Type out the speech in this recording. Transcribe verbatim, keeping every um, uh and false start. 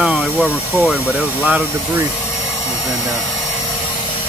It wasn't recording, but there was a lot of debris was in there.